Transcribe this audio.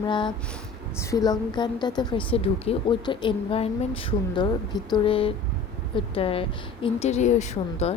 আমরা শ্রীলঙ্কানটাতে ফার্স্টে ঢুকি, ওইটার এনভায়রনমেন্ট সুন্দর, ভিতরে ওইটার ইন্টেরিয়র সুন্দর।